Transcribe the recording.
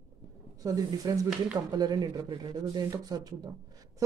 So the difference between compiler and interpreter అంటే అదేంటో ఒకసారి చూద్దాం. సో